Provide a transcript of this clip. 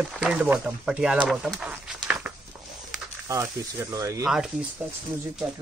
Print bottom, Patiala bottom, 8 piece catalogue आएगी। 8 piece का exclusive.